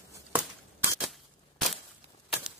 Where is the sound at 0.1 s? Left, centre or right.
Centre.